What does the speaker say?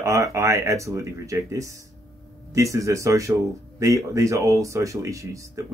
I absolutely reject this. This is a social, these are all social issues that